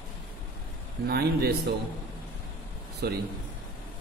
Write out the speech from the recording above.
9 ratio, sorry.